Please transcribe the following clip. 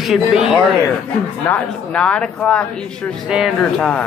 Should be there. Not 9 o'clock Eastern Standard Time.